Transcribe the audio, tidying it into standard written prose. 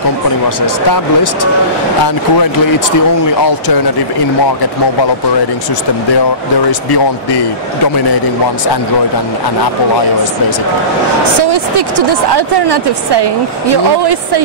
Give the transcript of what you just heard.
Company was established, and currently it's the only alternative in-market mobile operating system there is beyond the dominating ones, Android and Apple iOS basically. So we stick to this alternative saying. You always say.